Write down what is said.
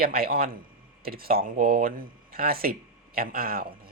ยมไอออน 72 โวลต์ 50 แอมป์อาว